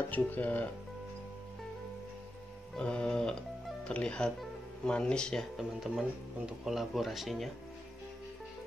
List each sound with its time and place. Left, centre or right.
0.1 s speech: left
2.8 s speech: centre
5.6 s speech: centre